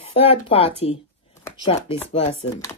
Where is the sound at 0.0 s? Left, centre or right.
Centre.